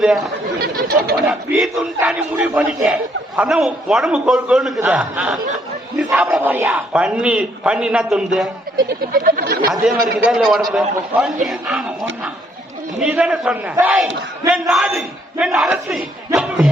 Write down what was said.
பீ துண்டானி முடிவு பண்ணிட்டேன். அதான் உடம்பு கொழு கொழுனுக்குதா. நீ சாப்பிட போறியா? பண்ணி பண்ணி என்ன துண்டு அதே மாதிரி இருக்குதா இல்ல உடம்பு? பண்ணி நானும் ஒண்ணா. நீ தானே சொன்ன. டேய், என் நாடு, என் அரசு, என்னுடைய.